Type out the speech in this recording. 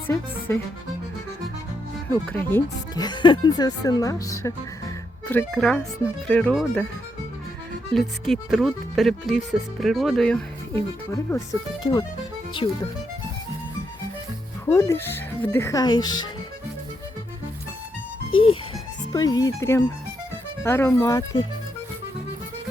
Це все українське, це все наша прекрасна природа. Людський труд переплівся з природою і утворилося таке от чудо. Ходиш, вдихаєш і з повітрям аромати.